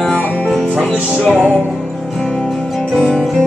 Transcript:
Out from the shore.